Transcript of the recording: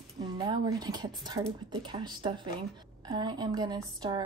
Now we're gonna get started with the cash stuffing. I am gonna start